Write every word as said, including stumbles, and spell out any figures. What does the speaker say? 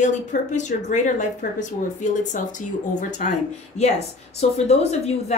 Daily purpose, your greater life purpose will reveal itself to you over time. Yes. So for those of you that